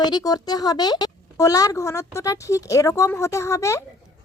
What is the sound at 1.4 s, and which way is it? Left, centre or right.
Speech, left.